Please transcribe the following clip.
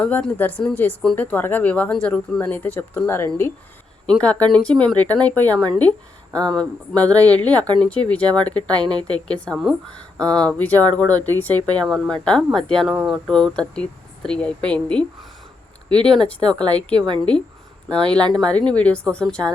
స్వామివారిని దర్శనం చేసుకుంటే త్వరగా వివాహం జరుగుతుందని అయితే చెప్తున్నారండి. ఇంకా అక్కడి నుంచి మేము రిటర్న్ అయిపోయామండి. మదురై వెళ్ళి అక్కడి నుంచి విజయవాడకి ట్రైన్ అయితే ఎక్కేసాము. విజయవాడ కూడా రీచ్ అయిపోయామన్నమాట. మధ్యాహ్నం 2:33 అయిపోయింది. వీడియో నచ్చితే ఒక లైక్ ఇవ్వండి. ఇలాంటి మరిన్ని వీడియోస్ కోసం ఛానల్.